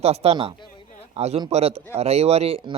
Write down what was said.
असताना अजून परत रविवारी.